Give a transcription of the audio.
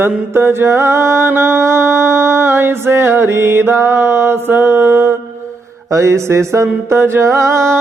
संत जन ऐसे हरिदास, ऐसे संत जन.